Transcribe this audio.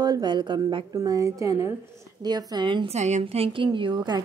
Welcome back to my channel. Dear friends, I am thanking you.